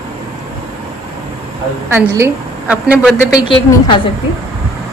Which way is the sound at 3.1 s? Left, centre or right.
Centre.